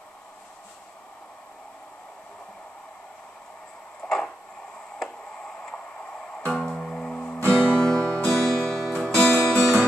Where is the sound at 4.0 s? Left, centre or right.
Centre.